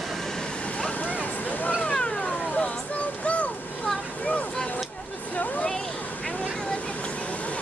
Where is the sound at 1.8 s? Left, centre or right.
Left.